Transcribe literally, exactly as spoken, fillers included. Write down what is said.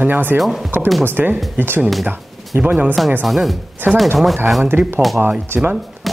안녕하세요. 커핑포스트의 이치훈입니다. 이번 영상에서는 세상에 정말 다양한 dripper가 있지만